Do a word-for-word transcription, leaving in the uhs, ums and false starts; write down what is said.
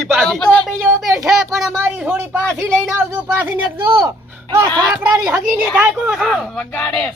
પાછી. તો બીજો બે છે, પણ અમારી થોડી પાછી લઈને આવજો, પાછી નાખજો. આ સાપડાની હગી નહીં થાય કોણ છો? વગાડે.